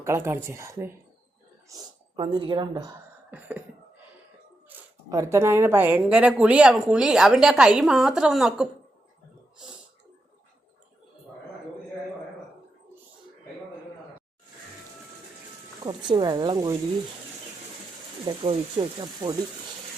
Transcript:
മക്കളെ കാണിച്ചു തരാം. ദേ, വന്നിരിക്കണുണ്ടോ? ഒരുത്തനങ്ങനെ ഭയങ്കര കുളി. അവൻ കുളി, അവന്റെ ആ കൈ മാത്രം നോക്കും. കുറച്ച് വെള്ളം കോരി ഇതൊക്കെ ഒഴിച്ച് വെക്കാം. പൊടി.